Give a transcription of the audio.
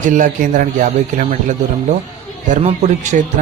జిల్లా కేంద్రానికి 50 కిలోమీటర్ల దూరంలో ధర్మపురి క్షేత్రం.